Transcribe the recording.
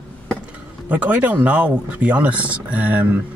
Like, I don't know, to be honest.